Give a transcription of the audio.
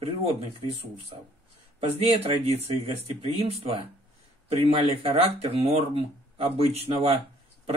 природных ресурсов. Позднее традиции гостеприимства принимали характер норм обычного.